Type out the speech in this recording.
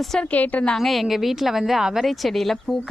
sister கேட்டிருந்தாங்க, எங்கள் வீட்டில் வந்து அவரை செடியில் பூ